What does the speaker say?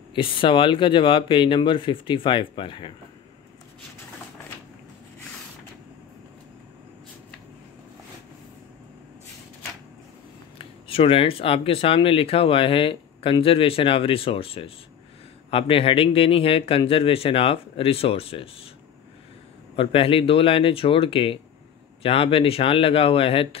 इस सवाल का जवाब पेज नंबर 55 पर है। स्टूडेंट्स, आपके सामने लिखा हुआ है conservation of resources. आपने हेडिंग देनी है conservation of resources और पहली दो लाइनें छोड़ के जहाँ पे निशान लगा हुआ है।